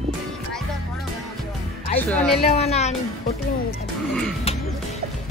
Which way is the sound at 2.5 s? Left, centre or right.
Centre.